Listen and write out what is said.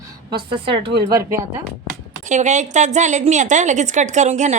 मस्त सेट होईल बर्फी आता. हे बघा, 1 तास झालेत, मी आता लगेच कट करून घेणार.